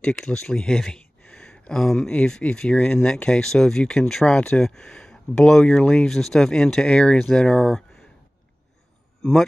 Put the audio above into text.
Ridiculously heavy if you're in that case. So if you can try to blow your leaves and stuff into areas that are much